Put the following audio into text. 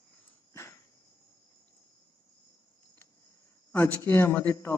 আজকে আমাদের।